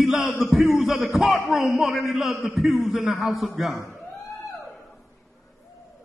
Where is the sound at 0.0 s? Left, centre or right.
Centre.